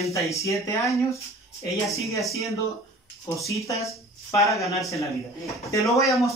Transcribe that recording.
37 años, ella sigue haciendo cositas para ganarse la vida. Te lo voy a mostrar.